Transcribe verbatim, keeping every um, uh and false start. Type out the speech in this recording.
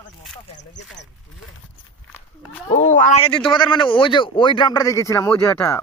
ও আর আগের দিন তোমাদের মানে ওই যে ওই ড্রামটা দেখেছিলাম, ওই যে এটা।